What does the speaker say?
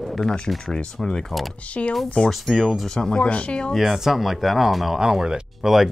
They're not shoe trees. What are they called? Shields? Force fields or something like that. Force shields? Yeah, something like that. I don't know. I don't wear that. But